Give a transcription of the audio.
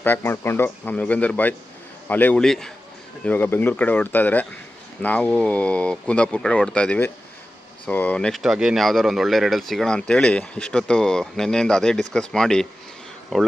Pack ಮಾಡಿಕೊಂಡು ನಮ್ಮ ಯೋಗೇಂದರ್ ಬಾಯ್ ಅಲೆ ಹುಳಿ ಇವಾಗ ಬೆಂಗಳೂರು ಕಡೆ ಹೊರಡ್ತಾ ಇದ್ದಾರೆ. ನಾವು ಕುಂದಾಪುರ ಕಡೆ ಹೊರಡ್ತಾ ಇದ್ದೀವಿ. So next again ಯಾವ್ದಾದ್ರು ಒಂದು ಒಳ್ಳೆ ರೈಡಲ್ಲಿ ಸಿಗೋಣ ಅಂತೇಳಿ ಇಷ್ಟೊತ್ತು ನಿನ್ನೆಯಿಂದ ಅದೇ ಡಿಸ್ಕಸ್ ಮಾಡಿ ಒಳ್ಳೆ.